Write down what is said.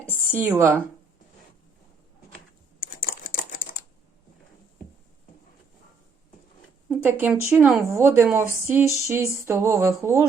Сіла. І таким чином вводимо всі 6 столових ложок.